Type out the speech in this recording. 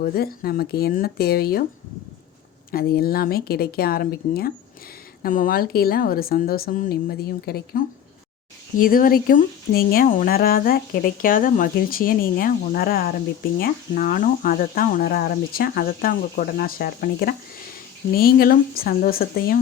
போது நமக்கு என்ன தேவையோ அது எல்லாமே கிடைக்க ஆரம்பிக்குங்க. நம்ம வாழ்க்கையில் ஒரு சந்தோஷமும் நிம்மதியும் கிடைக்கும். இதுவரைக்கும் நீங்கள் உணராத கிடைக்காத மகிழ்ச்சியை நீங்கள் உணர ஆரம்பிப்பீங்க. நானும் அதைத்தான் உணர ஆரம்பித்தேன். அதைத்தான் உங்கள் கூட நான் ஷேர் பண்ணிக்கிறேன். நீங்களும் சந்தோஷத்தையும்.